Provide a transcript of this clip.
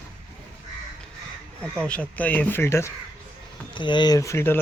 हा पाहू शकता एअर फिल्टर. तर या एअर फिल्टरला.